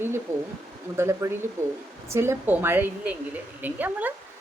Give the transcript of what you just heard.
പോവും, മുതലപ്പൊഴിയിൽ പോവും. ചിലപ്പോൾ മഴ ഇല്ലെങ്കിൽ നമ്മൾ.